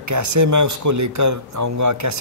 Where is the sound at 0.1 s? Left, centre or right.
Right.